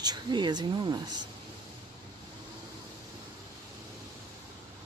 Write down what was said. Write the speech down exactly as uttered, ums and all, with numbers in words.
Tree is enormous.